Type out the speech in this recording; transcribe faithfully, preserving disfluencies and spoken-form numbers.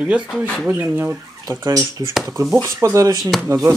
Приветствую! Сегодня у меня вот такая штучка, такой бокс подарочный на двадцать.